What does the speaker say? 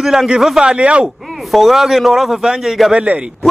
Lanki fafaaliyaw fogaagi noolo fafaanjay gabaleeri.